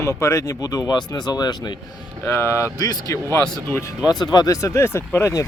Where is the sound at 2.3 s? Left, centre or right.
Left.